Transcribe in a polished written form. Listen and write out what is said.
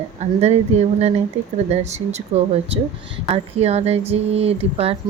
అందరి దేవుళ్ళని అయితే ఇక్కడ దర్శించుకోవచ్చు. Archaeology department.